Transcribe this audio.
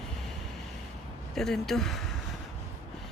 Ito din to.